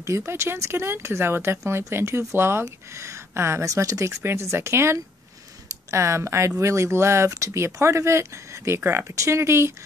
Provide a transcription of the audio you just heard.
Do by chance get in, because I will definitely plan to vlog as much of the experience as I can. I'd really love to be a part of it. It'd be a great opportunity.